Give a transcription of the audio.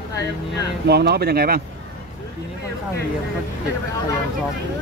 ปีนี้ มองน้องเป็นยังไงบ้าง ปีนี้ค่อนข้างดีครับเพราะเด็กพยายามซ้อม